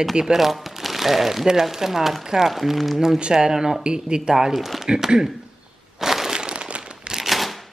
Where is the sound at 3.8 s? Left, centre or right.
Right.